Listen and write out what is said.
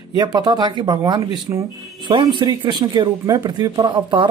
यह पता था कि भगवान विष्णु स्वयं श्री कृष्ण के रूप में पृथ्वी पर अवतार।